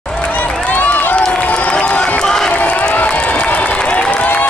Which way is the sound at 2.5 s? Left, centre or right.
Left.